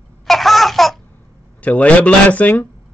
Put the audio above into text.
To lay a blessing.